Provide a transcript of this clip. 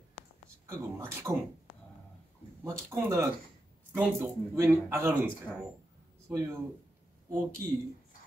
しっかり巻き込む。巻き込んだら、ピョンと上に上がるんですけども、そういう大きい。